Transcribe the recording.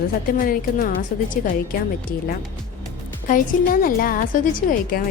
സത്യം പറഞ്ഞാൽ എനിക്കൊന്നും ആസ്വദിച്ച് കഴിക്കാൻ പറ്റിയില്ല. കഴിച്ചില്ല എന്നല്ല, ആസ്വദിച്ച് കഴിക്കാൻ.